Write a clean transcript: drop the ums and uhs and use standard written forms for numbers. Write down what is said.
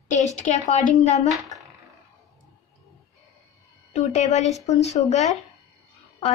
Test के according नमक, 2 table spoon sugar. और।